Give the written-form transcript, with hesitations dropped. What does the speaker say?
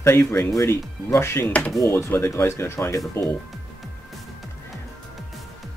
Favouring really rushing towards where the guy's going to try and get the ball.